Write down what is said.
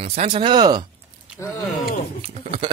San san heuh.